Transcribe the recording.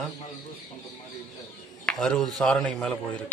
60 சாரணைக்கு மேலே போயிருக்கு.